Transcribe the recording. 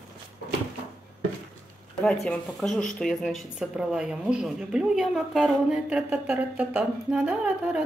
Давайте я вам покажу, что я, значит, собрала я мужу. Люблю я макароны. Тра-та-та-та-та-та.